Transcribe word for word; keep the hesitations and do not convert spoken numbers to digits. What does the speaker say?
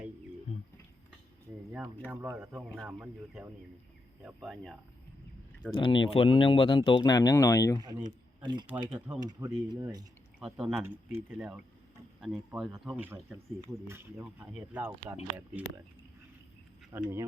อีก นี่ย่ำย่ำลอยกระทงน้ำมันอยู่แถวนี้นี่แถวป่าหญ้า ตอนนี้ฝนยังบ่ทันตกน้ำยังหน่อยอยู่ อันนี้อันนี้ปล่อยกระทงพอดีเลย พอตอนนั้นปีที่แล้ว อันนี้ปล่อยกระทงไปจังสี่พอดีเดี๋ยวหาเห็ดเล่ากันแบบดีเลย อันนี้ยัง